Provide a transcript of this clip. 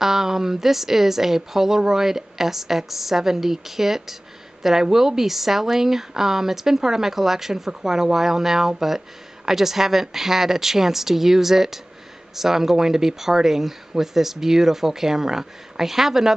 This is a Polaroid SX70 kit that I will be selling. It's been part of my collection for quite a while now, but I just haven't had a chance to use it. So I'm going to be parting with this beautiful camera. I have another